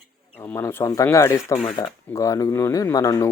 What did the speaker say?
మనం సొంతంగా ఆడిస్తామన్నమాట. గానుగ నూనె మనం.